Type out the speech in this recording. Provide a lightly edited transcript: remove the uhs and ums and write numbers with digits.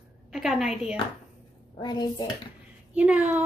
I got an idea. What is it? You know,